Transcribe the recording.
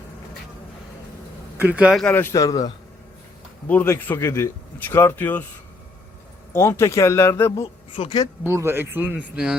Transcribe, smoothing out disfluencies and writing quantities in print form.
Kırk ayak araçlarda buradaki soketi çıkartıyoruz. 10 tekerlerde bu soket burada egzozun üstünde yani.